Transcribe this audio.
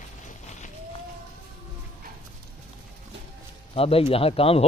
हाँ भाई, यहाँ काम हो।